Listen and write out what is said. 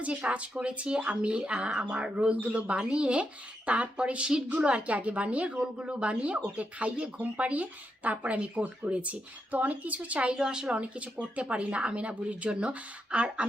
যে কাজ করেছি আমি আমার রোলগুলো বানিয়ে, তারপরে শিটগুলো আর কি আগে বানিয়ে, রোলগুলো বানিয়ে ওকে খাইয়ে ঘুম পাড়িয়ে তারপরে আমি কোট করেছি। তো অনেক কিছু চাইলেও আসলে অনেক কিছু করতে পারি না আমেনা বুড়ির জন্য। আর আমি